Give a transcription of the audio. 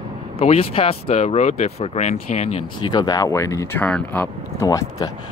But we just passed the road there for Grand Canyon. So you go that way and then you turn up north to